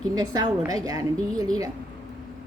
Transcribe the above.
กินได้เซาโลดได้ ยานี่ดีอีหลีแหละ